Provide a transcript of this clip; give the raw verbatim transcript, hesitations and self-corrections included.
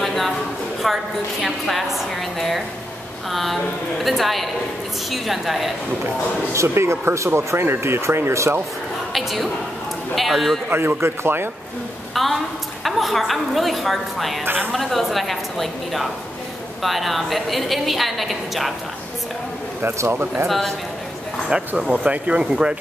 A hard boot camp class here and there. Um, but the diet, it's huge on diet. Okay. So being a personal trainer, do you train yourself? I do. And are you a, are you a good client? Um, I'm a hard, I'm a really hard client. I'm one of those that I have to like beat up. But um, in, in the end, I get the job done. So that's all that matters. That's all that matters. Yeah. Excellent. Well, thank you and congratulations.